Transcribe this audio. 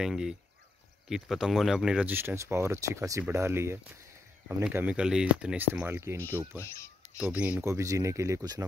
रहेंगी। कीट पतंगों ने अपनी रेजिस्टेंस पावर अच्छी खासी बढ़ा ली है। हमने केमिकल ही इतने इस्तेमाल किए इनके ऊपर, तो भी इनको भी जीने के लिए कुछ ना।